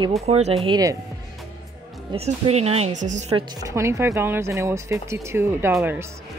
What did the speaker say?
Cable cords, I hate it. This is pretty nice. This is for $25 and it was $52.